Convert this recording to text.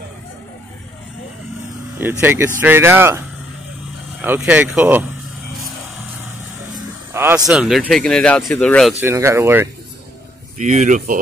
You take it straight out? Okay, cool. Awesome. They're taking it out to the road, so you don't got to worry. Beautiful.